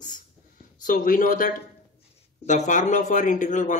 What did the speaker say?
So we know that the formula for integral 1